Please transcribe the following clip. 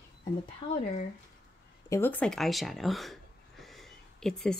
And the powder, it looks like eyeshadow. It's this